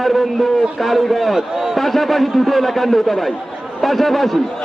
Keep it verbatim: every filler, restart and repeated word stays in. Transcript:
বন্ধু কালীগঞ্জ, পাশাপাশি দুটো এলাকার নৌকা ভাই, পাশাপাশি।